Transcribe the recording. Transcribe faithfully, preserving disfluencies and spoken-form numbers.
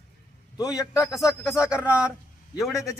तो एकटा कसा कसा करणार? एवढे त्याचे.